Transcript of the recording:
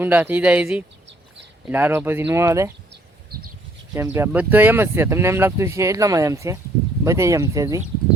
ઊંડા થઈ જાય હજી, એટલે હારવા પછી ન હાલે. કેમ કે આ બધો એમ જ છે. તમને એમ લાગતું છે એટલામાં એમ છે, બધે એમ છે હજી.